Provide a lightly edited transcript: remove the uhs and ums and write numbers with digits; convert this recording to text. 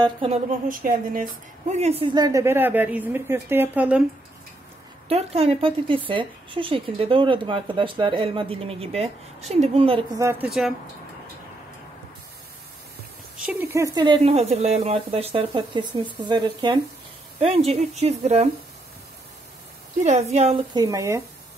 Kanalıma hoş geldiniz. Bugün sizlerle beraber İzmir köfte yapalım. 4 tane patatesi şu şekilde doğradım arkadaşlar, elma dilimi gibi. Şimdi bunları kızartacağım. Şimdi köftelerini hazırlayalım arkadaşlar patatesimiz kızarırken. Önce 300 gram biraz yağlı kıymayı